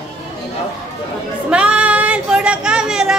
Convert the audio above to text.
Smile for the camera!